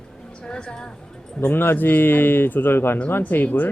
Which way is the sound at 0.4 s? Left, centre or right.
Centre.